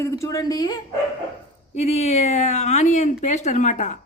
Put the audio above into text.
ఇది చూడండి, ఇది ఆనియన్ పేస్ట్ అనమాట.